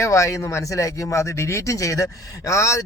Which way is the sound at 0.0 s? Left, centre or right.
Left.